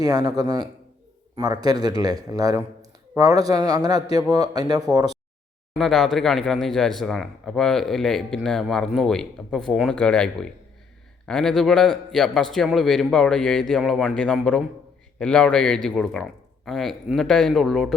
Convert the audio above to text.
ചെയ്യാനൊക്കെ ഒന്ന് മറക്കരുതിട്ടില്ലേ എല്ലാവരും. അപ്പോൾ അവിടെ അങ്ങനെ എത്തിയപ്പോൾ അതിന്റെ ഫോറസ്റ്റ് രാത്രി കാണിക്കണമെന്ന് വിചാരിച്ചതാണ്. അപ്പോൾ പിന്നെ മറന്നുപോയി. അപ്പോൾ ഫോൺ കേടായിപ്പോയി. അങ്ങനെ ഇതിവിടെ ഫസ്റ്റ് നമ്മൾ വരുമ്പോൾ അവിടെ എഴുതി നമ്മളെ വണ്ടി നമ്പറും എല്ലാം അവിടെ എഴുതി കൊടുക്കണം. എന്നിട്ടേ അതിന്റെ ഉള്ളിലോട്ട്.